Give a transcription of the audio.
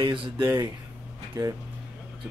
Is the day, okay?